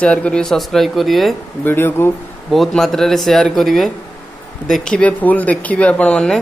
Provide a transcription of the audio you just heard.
Share କରିବେ, subscribe କରିବେ, ଭିଡ଼ିଓକୁ ବହୁତ ମାତ୍ରାରେ ସେୟାର କରିବେ, ଦେଖିବେ, ଫୁଲ୍ ଦେଖିବେ ଆପଣମାନେ।